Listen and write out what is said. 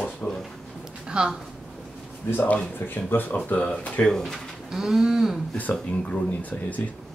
Hospital. Huh. These are all infection because of the tail. These are ingrown inside here, see?